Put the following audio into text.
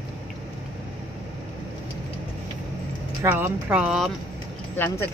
พร้อมพร้อม หลังจาก